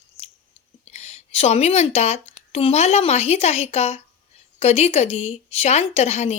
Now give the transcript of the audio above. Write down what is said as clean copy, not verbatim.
स्वामी म्हणतात, तुम्हाला माहीत आहे का, कधी कधी शांत राहणे.